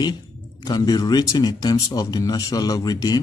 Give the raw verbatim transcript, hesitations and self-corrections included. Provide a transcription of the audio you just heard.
Can be written in terms of the natural logarithm.